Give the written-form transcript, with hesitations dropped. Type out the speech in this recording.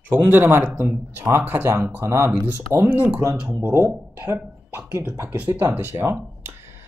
조금 전에 말했던 정확하지 않거나 믿을 수 없는 그런 정보로 바뀔 수 있다는 뜻이에요.